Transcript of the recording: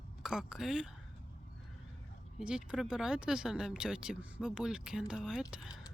Какає. Ідіть прибирайте за ним, тьоті, бабульки, давайте.